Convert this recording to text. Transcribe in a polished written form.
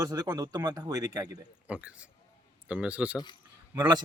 ತೋರಿಸೋದಕ್ಕೆ ಒಂದು ಉತ್ತಮವಂತಹ ವೇದಿಕೆ ಆಗಿದೆ. ಓಕೆ ಸರ್, ತಮ್ಮ ಹೆಸರು ಸರ್? ಮುರಳ.